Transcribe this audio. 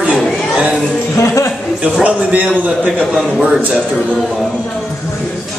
You, and you'll probably be able to pick up on the words after a little while.